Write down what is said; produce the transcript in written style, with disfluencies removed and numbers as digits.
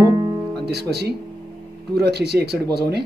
अनि त्यसपछि 2 र 3 चाहिँ एकचोटि बजाउने।